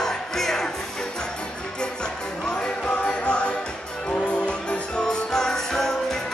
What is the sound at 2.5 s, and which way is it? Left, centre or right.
Music, centre.